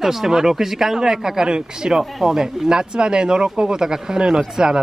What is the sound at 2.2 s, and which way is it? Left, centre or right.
Speech, centre.